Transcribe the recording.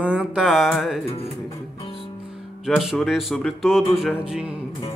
Plantas, já chorei sobre todo o jardim.